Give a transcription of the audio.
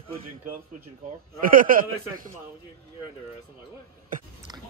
Put you in cuffs, put you in the car. All right. They said, come on, you're under arrest. I'm like, what?